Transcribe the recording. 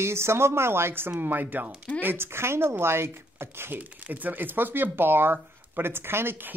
Some of them I like, some of them I don't. It's kind of like a cake. It's supposed to be a bar, but it's kind of